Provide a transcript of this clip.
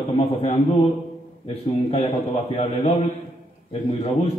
Rotomoz Ocean Duo es un kayak autovaciable doble, es muy robusto.